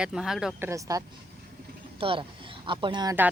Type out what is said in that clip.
महाग डॉक्टर असतात. तर आपण दात.